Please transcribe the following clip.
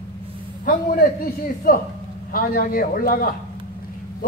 학문의 뜻이 있어 한양에 올라가.